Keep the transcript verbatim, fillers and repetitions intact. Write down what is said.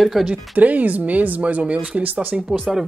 Cerca de três meses mais ou menos que ele está sem postar.